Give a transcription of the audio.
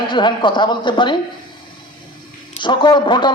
To hand কথা বলতে পারি। সকল ভোটার।